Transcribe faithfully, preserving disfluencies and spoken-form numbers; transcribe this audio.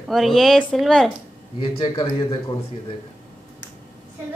और ये सिल्वर। ये चेक कर, ये देख कौन सी है, देख।